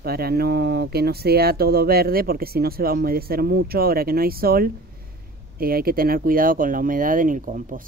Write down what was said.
Para que no sea todo verde, porque si no se va a humedecer mucho. Ahora que no hay sol, hay que tener cuidado con la humedad en el compost.